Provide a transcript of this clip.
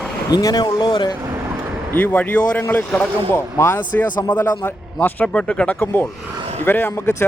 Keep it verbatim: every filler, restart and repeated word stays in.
ഇങ്ങനെയുള്ളവരെ ഈ വഴിയോരങ്ങളിൽ കിടക്കുമ്പോൾ, മാനസിക സമതല നഷ്ടപ്പെട്ട് കിടക്കുമ്പോൾ ഇവരെ നമുക്ക്.